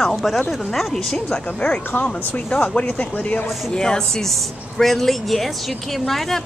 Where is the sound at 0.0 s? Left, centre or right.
Centre.